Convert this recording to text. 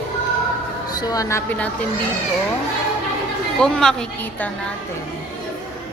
So, hanapin natin dito kung makikita natin.